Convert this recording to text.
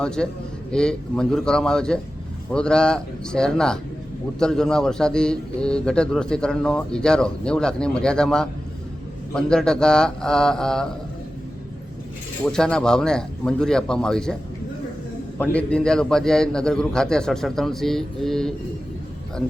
આવ્યો છે, એ મંજૂર કરવામાં આવ્યો છે. વડોદરા શહેરના ઉત્તર ઝોનમાં વરસાદી ગટર દુરસ્તીકરણનો ઇજારો 90 લાખની મર્યાદામાં 15% ઓછાના ભાવને મંજૂરી આપવામાં આવી છે. પંડિત દીનદયાલ ઉપાધ્યાય નગરગૃહ ખાતે 67 3C.